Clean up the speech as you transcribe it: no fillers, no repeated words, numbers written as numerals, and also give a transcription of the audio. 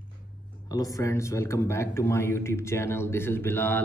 Hello friends, welcome back to my YouTube channel. This is Bilal.